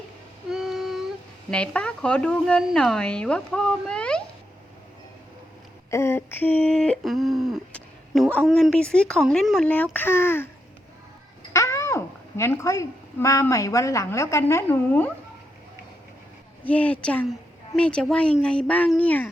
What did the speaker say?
ไหนป้าขอดูเงินหน่อยว่าพอไหม คือ หนูเอาเงินไปซื้อของเล่นหมดแล้วค่ะ อ้าว งั้นค่อยมาใหม่วันหลังแล้วกันนะหนู แย่จัง แม่จะว่ายังไงบ้างเนี่ย